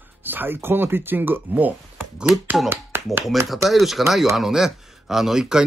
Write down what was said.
最高のピッチング。もう、グッドの、もう褒めたたえるしかないよ。一回。